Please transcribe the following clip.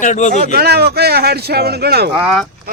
ગણાવો કયા હાડ છે ગણાવો. આ.